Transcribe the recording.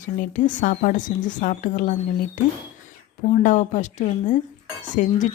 சொல்லிவிட்டு சாப்பாடு செஞ்சு சாப்பிட்டுக்கிறலான்னு சொல்லிவிட்டு போண்டாவை ஃபஸ்ட்டு வந்து செஞ்சு.